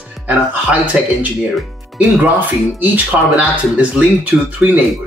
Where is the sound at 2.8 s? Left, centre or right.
Centre.